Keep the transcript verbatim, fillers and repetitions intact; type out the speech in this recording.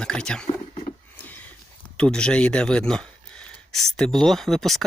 Накриттям. Тут вже йде видно, стебло випускає.